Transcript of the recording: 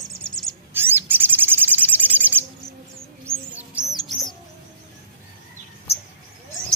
(no speech)